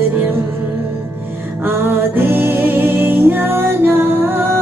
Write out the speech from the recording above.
ആദിയനാ.